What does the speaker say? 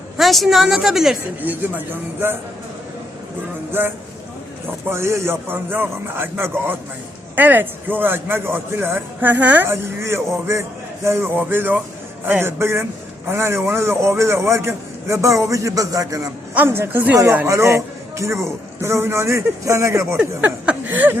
Ha, şimdi anlatabilirsin. Yedi mekanında durunda yapayı yapanca ama ekmek atmayın. Evet. Çok ekmek attılar. Hı. Hadi yürüye abi, sen abi da, hadi bigirim. Kanali ona da abi da varken ve ben abi gibi bizakinim. Amca kızıyor yani. Alo, Alo, Evet. kiri bu. Kırı sen ne kadar başlayalım.